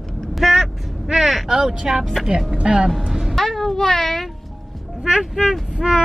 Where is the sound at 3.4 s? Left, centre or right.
Centre.